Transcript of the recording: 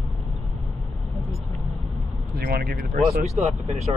Does he want to give you the bracelet? Plus, we still have to finish our.